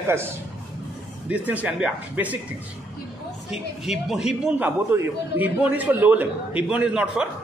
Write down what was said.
These things can be asked, basic things. Hip bone का वो तो hip bone is for lower limb, hip bone is not for.